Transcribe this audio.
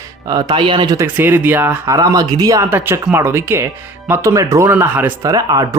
ತಾಯಿ ಆನೆ ಜೊತೆಗೆ ಸೇರಿದೆಯಾ, ಆರಾಮಾಗಿದೆಯಾ ಅಂತ ಚೆಕ್ ಮಾಡೋದಕ್ಕೆ ಮತ್ತೊಮ್ಮೆ ಡ್ರೋನನ್ನು ಹಾರಿಸ್ತಾರೆ. ಆ.